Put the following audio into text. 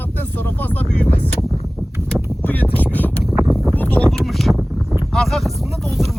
Saatten sonra fazla büyümez. Bu yetişmiş. Bu doldurmuş. Arka kısmını doldurmuş.